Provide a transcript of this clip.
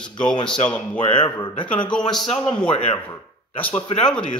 go and sell them wherever. They're going to go and sell them wherever. That's what Fidelity is.